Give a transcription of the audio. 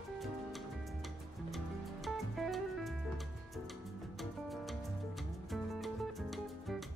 (no speech)